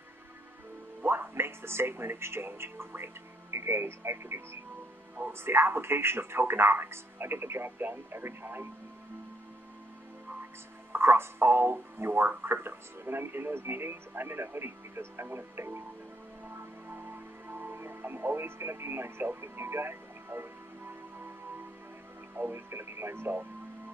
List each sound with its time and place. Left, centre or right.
1.0 s speech: right
10.9 s speech: right
16.4 s music: right
22.3 s speech: right